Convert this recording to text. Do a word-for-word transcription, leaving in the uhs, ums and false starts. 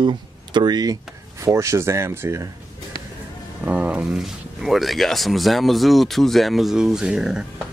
Three, four Shazams here. Um, what do they got? Some Zamazu, two Zamazus here.